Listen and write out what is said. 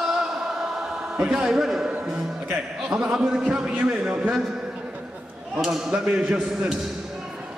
Okay, ready? Okay. I'm going to count you in, okay? Hold on, let me adjust this.